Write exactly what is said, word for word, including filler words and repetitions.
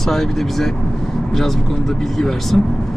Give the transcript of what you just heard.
Sahibi de bize biraz bu konuda bilgi versin.